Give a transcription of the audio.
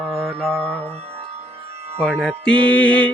पणती.